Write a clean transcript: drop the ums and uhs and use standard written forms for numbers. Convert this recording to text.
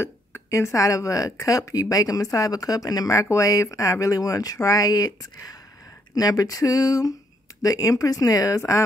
Inside of a cup. You bake them inside of a cup in the microwave. I really want to try it. Number two, the Empress Nails.